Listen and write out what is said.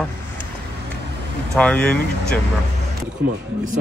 İtalya'ya gideceğim ben. Guck mal, ich